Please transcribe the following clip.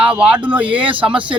ఆ వార్డులో ఏ సమస్య.